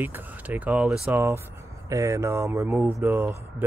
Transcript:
Take all this off and remove the